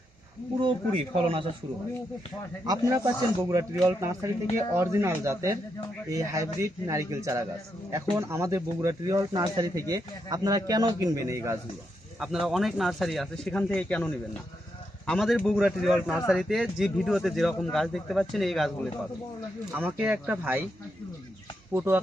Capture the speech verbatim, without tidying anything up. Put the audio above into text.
পুরোপুরি ফলন আসা শুরু হয়। আপনারা পাচ্ছেন বগুড়া tree world nursery থেকে অরিজিনাল জাতের এই হাইব্রিড নারিকেল চারা গাছ। এখন আমাদের বগুড়া tree world nursery থেকে আপনারা কেন কিনবেন এই গাছগুলো? আপনারা অনেক নার্সারি আছে, সেখান থেকে কেন নেবেন না? আমাদের বগুড়া ট্রি ওয়ার্ল্ড নার্সারিতে যে ভিডিওতে যেরকম গাছ দেখতে পাচ্ছেন এই গাছগুলো পাবেন। আমাকে একটা ভাই পটুয়া।